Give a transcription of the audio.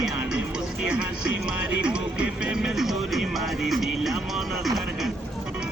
আরে মুস্কি হাসি মারি বুকে প্রেমের ছুরি মারি দিলাম মনর।